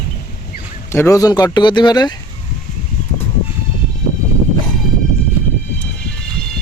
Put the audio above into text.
এর ওজন কতটুকু হতে পারে?